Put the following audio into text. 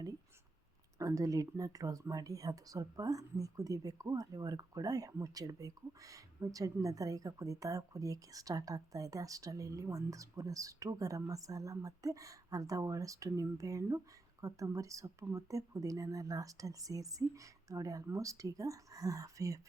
ಒಂದು ಲಿಡ್ನ ಕ್ಲೋಸ್ ಮಾಡಿ ಅದು ಸ್ವಲ್ಪ ಕುದಿಬೇಕು, ಅಲ್ಲಿವರೆಗೂ ಕೂಡ ಮುಚ್ಚಿಡಬೇಕು. ಮುಚ್ಚಿದ ನಂತರ ಈಗ ಕುದಿಯೋಕ್ಕೆ ಸ್ಟಾರ್ಟ್ ಆಗ್ತಾಯಿದೆ. ಅಷ್ಟರಲ್ಲಿ ಇಲ್ಲಿ 1 ಸ್ಪೂನಷ್ಟು ಗರಂ ಮಸಾಲ ಮತ್ತು ಅರ್ಧ ಹೋಳಷ್ಟು ನಿಂಬೆಹಣ್ಣು, ಕೊತ್ತಂಬರಿ ಸೊಪ್ಪು ಮತ್ತು ಪುದೀನನ ಲಾಸ್ಟಲ್ಲಿ ಸೇರಿಸಿ ನೋಡಿ. ಆಲ್ಮೋಸ್ಟ್ ಈಗ.